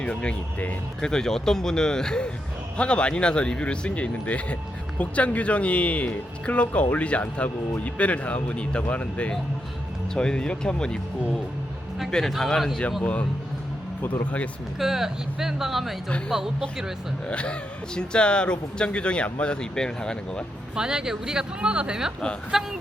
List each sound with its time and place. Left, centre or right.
0.0 s speech: centre
13.0 s speech: centre
14.8 s speech: centre
17.2 s speech: centre
20.7 s speech: centre